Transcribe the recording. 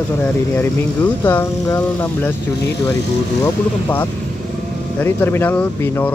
Sore hari ini hari Minggu tanggal 16 Juni 2024 dari Terminal Binorojo